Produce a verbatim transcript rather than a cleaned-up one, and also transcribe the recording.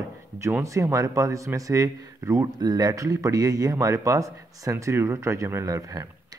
Zone सी हमारे पास इसमें से रूट लेटरली पड़ी है, ये हमारे पास sensory root trigeminal nerve है।